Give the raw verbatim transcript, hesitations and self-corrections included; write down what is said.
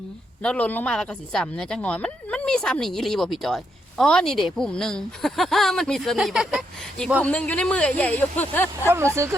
แล้วหล่นลงมาแล้วก็สิซ้ำเนี่ยจังหน่อยมันมันมีซ้ำนี่อีหลีบ่พี่จอยอ๋อนี่เด้พุ่มหนึ่ง มันมีสนีบ่อีกกลุ่มหนึงอยู่ในมือใหญ่อยู่ ความรู้สึก